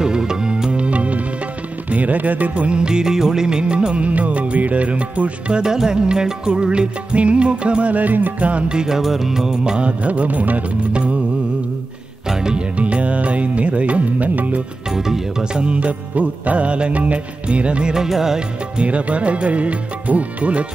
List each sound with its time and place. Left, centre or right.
0.0 s music: centre
5.6 s music: centre; by 8.6 s right
8.6 s speech: centre
9.8 s music: right
10.9 s music: right
12.3 s music: centre
12.7 s music: right
14.9 s speech: centre
15.7 s music: right
17.9 s speech: centre
18.8 s music: right